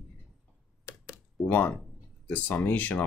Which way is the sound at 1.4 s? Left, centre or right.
Left.